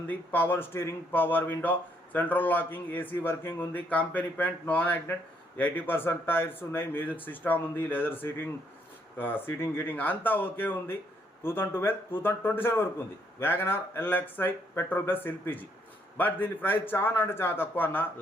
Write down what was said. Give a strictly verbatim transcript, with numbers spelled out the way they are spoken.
ఉంది. Power steering, power window, central locking, A C working ఉంది. Company paint, non accident, eighty percent tyres ఉన్నాయి. Music system ఉంది. Leather seating seating గీటింగ్ అంతా okay ఉంది. Two thousand twelve, two thousand twenty seven వరకు ఉంది. WagonR L X I, petrol plus L P G. But దీని price చాలా అంటే చాలా తక్కువ అన్న.